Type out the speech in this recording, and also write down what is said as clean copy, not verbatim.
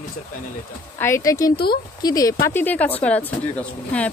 আর এটা কিন্তু কি দিয়ে, পাতি দিয়ে কাজ করা আছে। হ্যাঁ।